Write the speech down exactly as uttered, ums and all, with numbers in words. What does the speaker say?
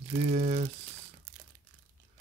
This.